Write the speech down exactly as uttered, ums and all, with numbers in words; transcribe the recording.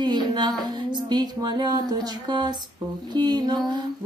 Спіть, маляточка, спокійно.